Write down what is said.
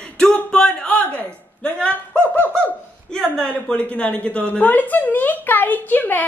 2.0 guys. ഇതെന്തായാലും പൊളിക്കുന്നതാണ് എനിക്ക് തോന്നുന്നത്. പൊളിച്ച് നീ കഴിക്കും.